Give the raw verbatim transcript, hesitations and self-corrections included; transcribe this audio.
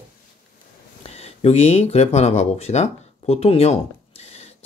여기 그래프 하나 봐봅시다. 보통요.